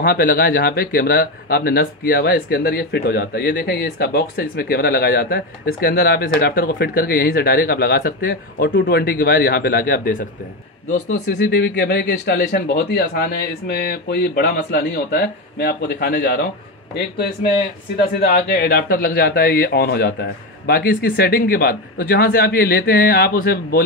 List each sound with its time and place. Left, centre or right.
0.0 s speech: left
11.3 s speech: left